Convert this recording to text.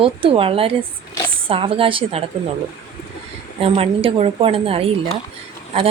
Growth വളരെ സാവകാശം നടക്കുന്നുള്ളൂ. മണ്ണിന്റെ കുഴപ്പമാണെന്ന് അറിയില്ല. അത്.